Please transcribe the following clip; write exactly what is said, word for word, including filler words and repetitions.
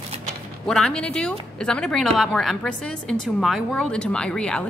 What I'm gonna do is I'm gonna bring in a lot more empresses into my world, into my reality.